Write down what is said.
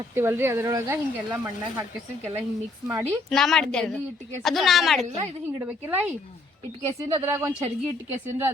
ಹಾಕ್ತಿವಲ್ರಿ, ಅದ್ರೊಳಗ ಹಿಂಗೆಲ್ಲ ಮಣ್ಣಾಗ ಹಾಕಿಸಿಗೆಲ್ಲ ಹಿಂಗ್ ಮಿಕ್ಸ್ ಮಾಡಿ ನಾ ಮಾಡ್ತೇನೆ. ಎಲಿ ಇಟ್ಕೇಸಿಂದ ಅದು ನಾ ಮಾಡ್ತೇನೆ. ಇದು ಹಿಂಗ್ ಇಡ್ಬೇಕಿಲ್ಲ. ಇಟ್ಕೇಸಿಂದ ಅದ್ರಾಗ ಒಂದ್ ಚರ್ಗಿ ಇಟ್ಕೇಸಿಂದ.